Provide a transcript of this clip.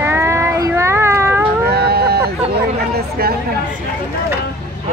Ay, wow! Yes, going in the sky.